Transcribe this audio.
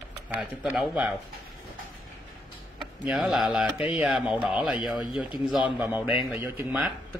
Chúng ta đấu vào. Nhớ là cái màu đỏ là do chân zone và màu đen là do chân mát. Tức.